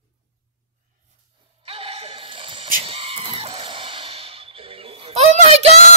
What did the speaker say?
Oh my god!